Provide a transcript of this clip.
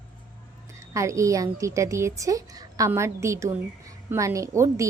আর এই আংটিটা দিয়েছে আমার দিদুন, মানে ওর।